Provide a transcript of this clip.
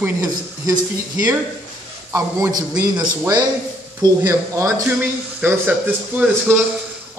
Between his feet here, I'm going to lean this way, pull him onto me. Notice that this foot is hooked.